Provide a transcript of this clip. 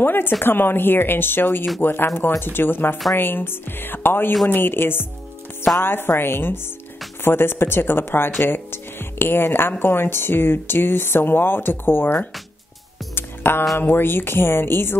I wanted to come on here and show you what I'm going to do with my frames. All you will need is 5 frames for this particular project, and I'm going to do some wall decor where you can easily